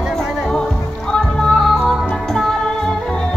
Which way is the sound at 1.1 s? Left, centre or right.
Centre.